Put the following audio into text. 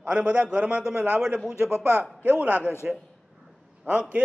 અને બધા ઘરમાં તમે લાવો એટલે પૂછે, પપ્પા કેવું લાગે છે? હા, કે.